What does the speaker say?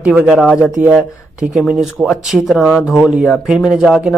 वगैरह आ जाती है, ठीक है। मैंने इसको अच्छी तरह धो लिया। फिर मैंने जाके ना।